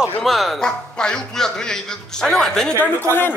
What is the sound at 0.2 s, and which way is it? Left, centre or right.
A man's voice, centre.